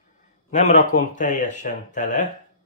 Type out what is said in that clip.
Nem rakom teljesen tele.